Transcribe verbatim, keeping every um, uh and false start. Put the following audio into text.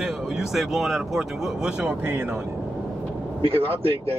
You say blowing out of proportion. What, what's your opinion on it? Because I think that.